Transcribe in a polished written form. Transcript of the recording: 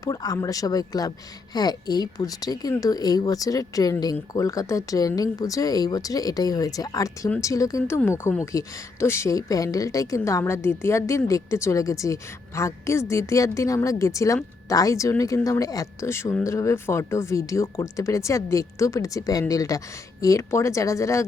আমরা সবাই ক্লাব। হ্যাঁ, এই পুজোটাই কিন্তু এই বছরের ট্রেন্ডিং, কলকাতার ট্রেন্ডিং পুজো এই বছরে এটাই হয়েছে। আর থিম ছিল কিন্তু মুখোমুখি। তো সেই প্যান্ডেলটাই কিন্তু আমরা দ্বিতীয়ার দিন দেখতে চলে গেছি। ভাগ্যিস দ্বিতীয়ার দিন আমরা গেছিলাম, তাই জন্য কিন্তু আমরা এত সুন্দরভাবে ফটো ভিডিও করতে পেরেছি আর দেখতেও পেরেছি প্যান্ডেলটা। এরপরে যারা যারা।